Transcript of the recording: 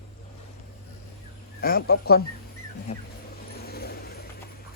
ป๊อปคอร์น นะครับ